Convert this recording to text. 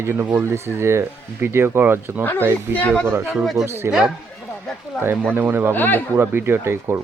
এই জন্য বলতেছি যে ভিডিও করার জন্য, তাই ভিডিও করা শুরু করছিলাম। তাই মনে মনে ভাবলাম যে পুরো ভিডিওটাই করব।